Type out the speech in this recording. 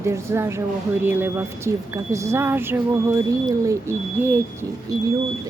Де ж заживо горіли в автівках, заживо горіли і діти, і люди.